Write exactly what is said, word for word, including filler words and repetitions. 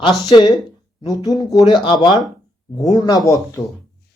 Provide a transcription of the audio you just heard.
আসছে নতুন করে আবার ঘূর্ণাবর্ত।